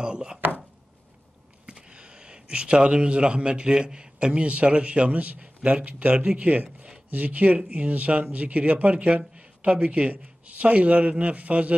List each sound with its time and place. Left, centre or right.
0.0 s speech: centre
1.7 s a man's voice: centre